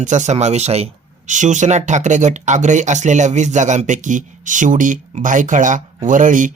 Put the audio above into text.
समावेश आहे. शिवसेना ठाकरे गट आग्रही असलेल्या 20 जागांपैकी शिवडी, भायखळा, वरळी.